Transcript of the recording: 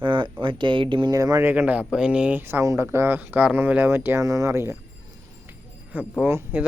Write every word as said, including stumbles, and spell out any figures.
മറ്റേ ഇടിമിന്നൽ മഴയൊക്കെ ഉണ്ടായി. അപ്പോൾ ഇനി സൗണ്ടൊക്കെ കാരണം വല്ല പറ്റിയാണെന്നൊന്നും അറിയില്ല. അപ്പോൾ ഇത്.